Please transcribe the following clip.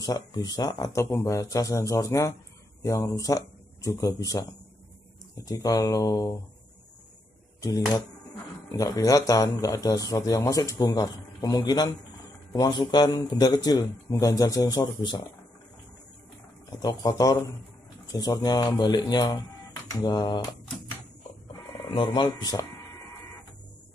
Rusak bisa, atau pembaca sensornya yang rusak juga bisa. Jadi kalau dilihat nggak kelihatan, nggak ada sesuatu yang masuk, dibongkar. Kemungkinan pemasukan benda kecil mengganjal sensor bisa, atau kotor sensornya baliknya nggak normal bisa.